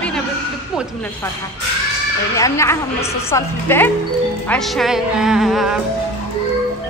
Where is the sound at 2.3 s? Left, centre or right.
Centre.